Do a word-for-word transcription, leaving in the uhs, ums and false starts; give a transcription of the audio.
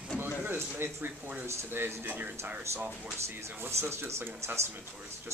Well, you had as many three-pointers today as you did your entire sophomore season. What's this just like a testament towards? Just